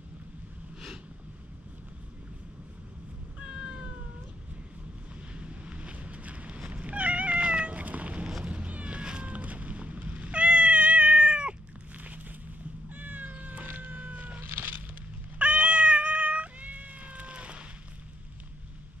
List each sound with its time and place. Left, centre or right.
3.3 s cat: right
5.3 s cat: right
9.3 s cat: right
11.9 s a sound: right
12.9 s cat: right
13.7 s a sound: right
14.4 s cat: right
15.3 s cat: right